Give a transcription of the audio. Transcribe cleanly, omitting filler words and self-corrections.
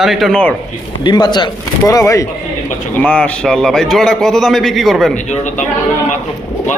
আর এটা নর, ডিম বাচ্চা করা ভাই? ডিম বাচ্চা করা। মাশাআল্লাহ ভাই, জোড়াটা কত দামে বিক্রি করবেন? এই জোড়াটার দাম পড়বে মাত্র।